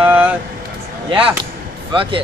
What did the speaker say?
Yeah, fuck it.